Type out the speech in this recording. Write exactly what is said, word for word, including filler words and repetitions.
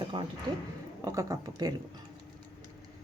Quantity ఒక cup పెరుగు.